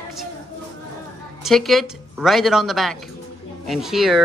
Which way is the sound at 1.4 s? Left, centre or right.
Centre.